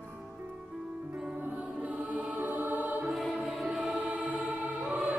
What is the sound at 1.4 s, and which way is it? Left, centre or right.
Music, right.